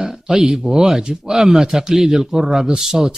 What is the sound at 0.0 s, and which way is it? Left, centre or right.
Speech, centre.